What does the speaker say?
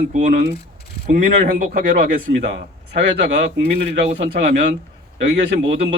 구호는 국민을 행복하게로 하겠습니다. 사회자가 국민을이라고 선창하면 여기 계신 모든